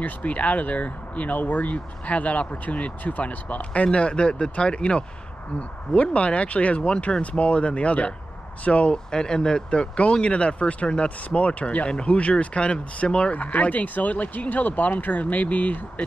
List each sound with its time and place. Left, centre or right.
0.0 s speech: left
8.9 s speech: centre
13.4 s speech: left